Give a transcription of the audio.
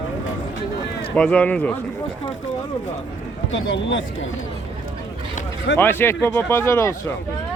Bazarınız olsun. Ay Seyit Baba, pazar olsun.